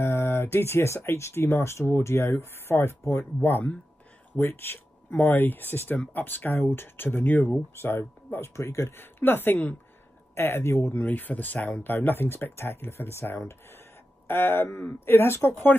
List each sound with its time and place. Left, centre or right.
0.0 s speech: left
3.4 s speech: left
8.5 s speech: left
11.0 s speech: left